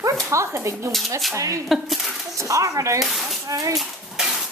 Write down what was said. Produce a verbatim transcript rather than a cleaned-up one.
We're talking to you, Missy. We're talking to you, Missy.